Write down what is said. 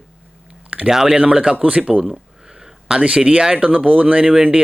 രാവിലെ നമ്മൾ കക്കൂസിൽ പോകുന്നു. അത് ശരിയായിട്ടൊന്ന് പോകുന്നതിന് വേണ്ടി.